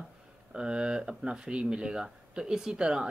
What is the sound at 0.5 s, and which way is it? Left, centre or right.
Speech, centre.